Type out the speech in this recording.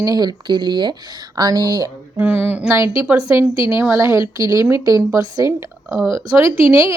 Help केली आहे आणि 90% तिने मला हेल्प केली आहे. मी 10%, सॉरी, तिने.